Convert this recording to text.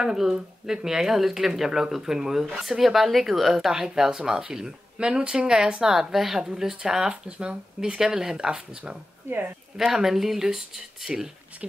Er blevet lidt mere. Jeg havde lidt glemt, at jeg vloggede på en måde. Så vi har bare ligget, og der har ikke været så meget film. Men nu tænker jeg snart, hvad har du lyst til aftensmad? Vi skal vel have aftensmad? Ja. Hvad har man lige lyst til? Skal